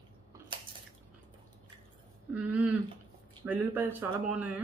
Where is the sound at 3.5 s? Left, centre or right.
Centre.